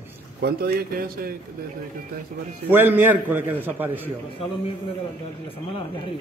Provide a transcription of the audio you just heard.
¿Cuántos días que es desde que usted desapareció? Fue el miércoles que desapareció. Pasado miércoles de la semana de arriba.